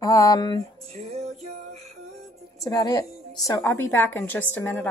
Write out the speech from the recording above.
That's about it. So I'll be back in just a minute.